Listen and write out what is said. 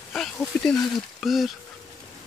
I hope it didn't have a bird.